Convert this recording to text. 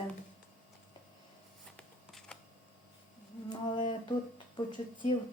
Але тут почуттів.